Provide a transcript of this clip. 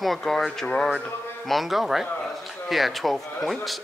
Guard Gerard Mongo, right? He had 12 points.